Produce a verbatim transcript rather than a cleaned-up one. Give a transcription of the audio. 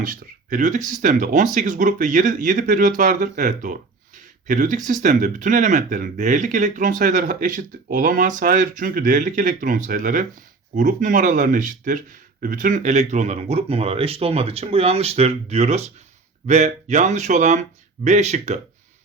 Yanlıştır. Periyodik sistemde on sekiz grup ve yedi periyot vardır. Evet, doğru. Periyodik sistemde bütün elementlerin değerlik elektron sayıları eşit olamaz. Hayır, çünkü değerlik elektron sayıları grup numaralarına eşittir. Ve bütün elektronların grup numaraları eşit olmadığı için bu yanlıştır diyoruz. Ve yanlış olan B şıkkı.